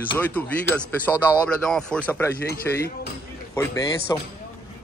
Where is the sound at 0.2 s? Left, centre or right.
Centre.